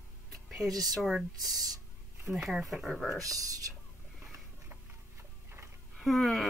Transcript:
Page of Swords and the Hierophant reversed.